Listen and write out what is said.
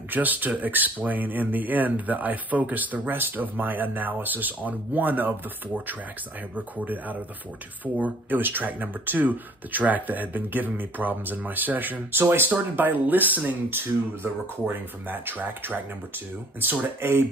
Just to explain in the end that I focused the rest of my analysis on one of the four tracks that I had recorded out of the 424. It was track number 2, the track that had been giving me problems in my session. So I started by listening to the recording from that track, track number 2, and sort of A-B